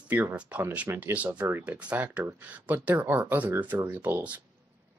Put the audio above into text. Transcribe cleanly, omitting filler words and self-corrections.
Fear of punishment is a very big factor, but there are other variables.